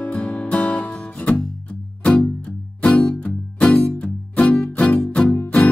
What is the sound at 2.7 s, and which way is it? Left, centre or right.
Music, left.